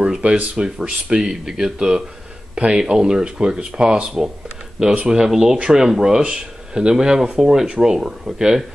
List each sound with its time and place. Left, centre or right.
0.0 s speech: right; by 7.6 s centre
7.6 s speech: right
7.9 s speech: centre